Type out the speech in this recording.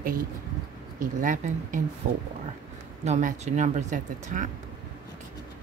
8, 11, and 4. No matching numbers at the top.